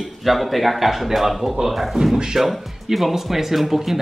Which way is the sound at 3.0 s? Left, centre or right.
Centre.